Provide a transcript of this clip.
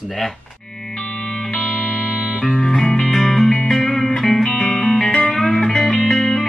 ね。